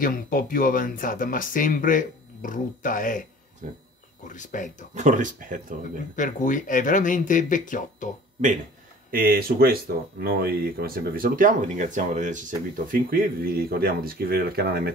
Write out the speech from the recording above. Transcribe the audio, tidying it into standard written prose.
Un po' più avanzata, ma sempre brutta è. Sì. Con rispetto. Con rispetto, va bene. Per cui è veramente vecchiotto. Bene, e su questo noi come sempre vi salutiamo, vi ringraziamo per averci seguito fin qui, vi ricordiamo di iscrivervi al canale.